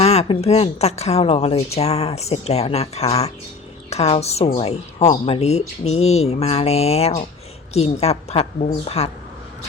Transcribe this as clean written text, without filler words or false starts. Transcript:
เพื่อนๆตักข้าวรอเลยจ้า เสร็จแล้วนะคะ ข้าวสวยหอมมะลินี่มาแล้ว กินกับผักบุ้งผัด